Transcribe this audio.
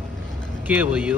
के भयो?